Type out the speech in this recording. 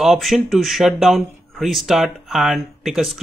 Option to shut down, restart and take a